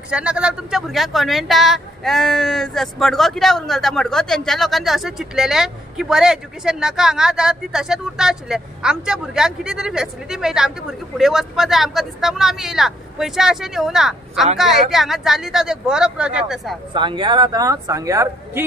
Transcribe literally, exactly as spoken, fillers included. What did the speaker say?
शिक्षण नाका जाल्यार तुमच्या भुरग्यांक कॉन्वेंटा मडगांव कित्याक व्हरून घालता? मडगांव तेंच्या लोकांनी अशें चिंतलेलें की बरें एज्युकेशन नाका हांगा जाल्यार ती तशेंच उरता आशिल्लें. आमच्या भुरग्यांक कितें तरी फेसिलिटी मेळटा, आमची भुरगीं फुडें वचपा जाय आमकां दिसता म्हणून आमी येयला, पयशे अशें येवना. आमकां I I T हांगा जाली तर एक बरो प्रोजेक्ट आसा. सांग्यार आतां सांग्यार.